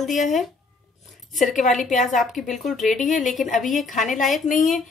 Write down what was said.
दिया है। सिरके वाली प्याज आपकी बिल्कुल रेडी है, लेकिन अभी ये खाने लायक नहीं है।